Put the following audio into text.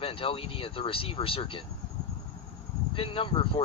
Event LED at the receiver circuit. Pin number 4.